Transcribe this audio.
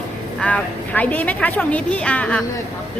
ขายดีไหมคะช่วงนี้พี่ เรื่อยๆครับ